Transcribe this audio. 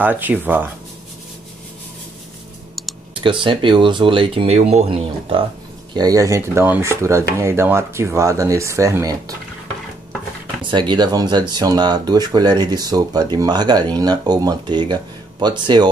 Ativar. Que eu sempre uso o leite meio morninho, tá? Que aí a gente dá uma misturadinha e dá uma ativada nesse fermento. Em seguida vamos adicionar 2 colheres de sopa de margarina ou manteiga. Pode ser.